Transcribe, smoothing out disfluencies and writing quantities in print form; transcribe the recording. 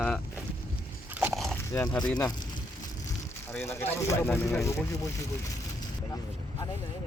Yan, harina. Harina guys, yung pain namin ngayon.